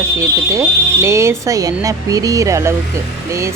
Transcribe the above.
சேர்த்துட்டு லேசாக எண்ணெய் பிரியிற அளவுக்கு.